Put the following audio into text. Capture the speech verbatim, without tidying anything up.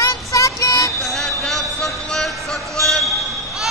Ten seconds. Keep the head down, circle in, circle in.